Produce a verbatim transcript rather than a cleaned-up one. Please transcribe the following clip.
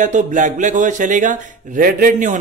तो black black होगा चलेगा, रेड रेड नहीं होना।